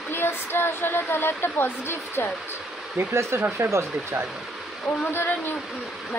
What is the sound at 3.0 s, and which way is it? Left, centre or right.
Speech, right.